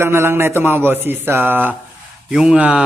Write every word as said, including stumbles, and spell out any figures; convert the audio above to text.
Lang na lang na ito mga boss is uh, yung uh,